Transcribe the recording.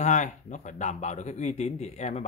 Hai, nó phải đảm bảo được cái uy tín thì em mới.